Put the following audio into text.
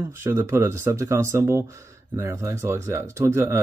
Sure, they put a Decepticon symbol in there. I think so. Yeah,